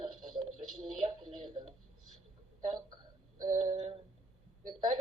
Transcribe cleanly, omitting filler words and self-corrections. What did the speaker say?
Надходила. Причина неявки невідома. Так. Віталій.